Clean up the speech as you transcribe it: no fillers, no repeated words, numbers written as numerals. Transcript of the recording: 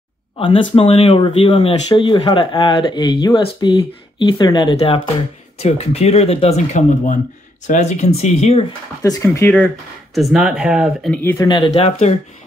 On this Millennial Review, I'm going to show you how to add a USB Ethernet adapter to a computer that doesn't come with one. So as you can see here, this computer does not have an Ethernet adapter.